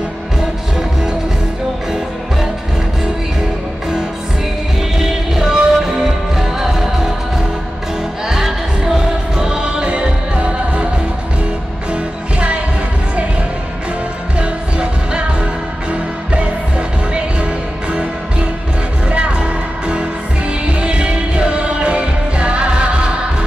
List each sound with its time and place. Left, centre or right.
4.9 s music: centre
8.3 s music: centre; by 10.9 s right
11.9 s music: right
14.4 s music: right
20.8 s music: right